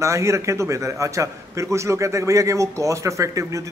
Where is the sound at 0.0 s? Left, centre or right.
Right.